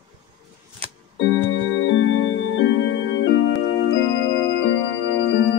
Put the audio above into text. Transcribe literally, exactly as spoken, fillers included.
(no speech)